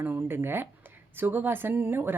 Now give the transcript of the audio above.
உண்டுங்க. சுகவாசன்னு ஒரு